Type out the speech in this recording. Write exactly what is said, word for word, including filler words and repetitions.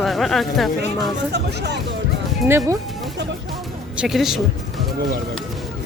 Var. Arka tarafta mağaza. Ne bu? Çekiliş mi? Araba var bak.